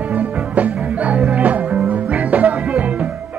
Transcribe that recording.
Baby, please.